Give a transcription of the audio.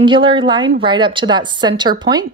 Line right up to that center point.